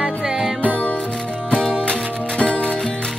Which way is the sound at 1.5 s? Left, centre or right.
Left.